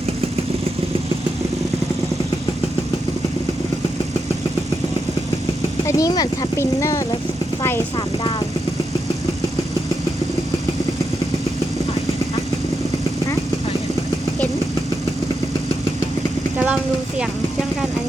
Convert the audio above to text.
อันนี้เหมือน spinner รถไฟสามดาว ฮะ เห็น จะลองดูเสียงเครื่องกันอัน